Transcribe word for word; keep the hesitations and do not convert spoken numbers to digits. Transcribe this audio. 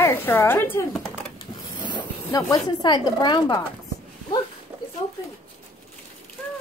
Fire truck. Trenton. No, what's inside the brown box? Look, it's open.